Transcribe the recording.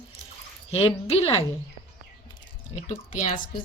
Heavy লাগে। একটু পেঁয়াজ কুচি।